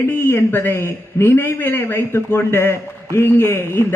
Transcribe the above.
என்பதை நினைவிலே வைத்துக் கொண்டு இங்கே இந்த.